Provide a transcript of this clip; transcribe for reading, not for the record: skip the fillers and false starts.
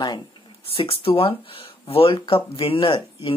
Sixth one, World Cup winner in